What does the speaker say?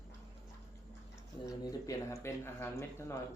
วันนี้ได้เปลี่ยนอาหารเป็นอาหารเม็ดซะหน่อย